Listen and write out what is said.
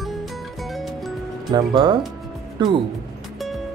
Number 2.